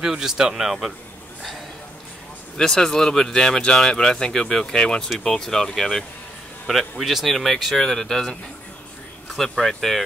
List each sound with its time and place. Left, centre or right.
0.0 s speech: centre
2.5 s speech: centre